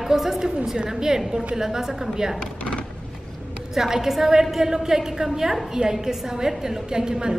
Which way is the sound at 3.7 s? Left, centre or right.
Centre.